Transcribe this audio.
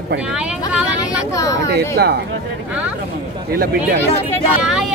అంటే ఎట్లా ఇలా బిడ్డ?